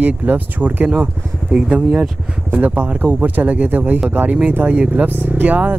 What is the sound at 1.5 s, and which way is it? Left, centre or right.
Speech, centre.